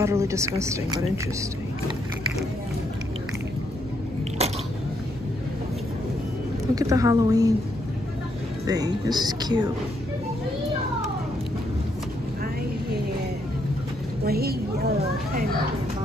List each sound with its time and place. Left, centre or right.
0.0 s a woman's voice: centre
4.4 s a sound: right
6.7 s a woman's voice: centre
8.6 s a woman's voice: centre
14.2 s a sound: right
15.0 s children playing: right